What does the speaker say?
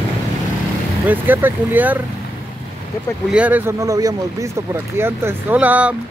Pues qué peculiar, eso no lo habíamos visto por aquí antes. Hola.